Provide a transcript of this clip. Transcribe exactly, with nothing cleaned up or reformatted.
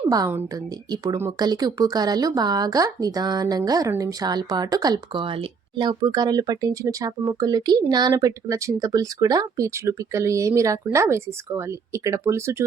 బాగుంటుంది. ఇప్పుడు ముక్కలకి ఉప్పు కారాలు బాగా నిదానంగా రెండు నిమిషాల పాటు కలుపుకోవాలి. ఇలా ఉప్పు కారాలు పట్టించిన చేప ముక్కలకి నానబెట్టుకున్న చింతపులుసు కూడా పీచులు పిక్కలు ఏమీ రాకుండా వేసేసుకోవాలి. ఇక్కడ పులుసు.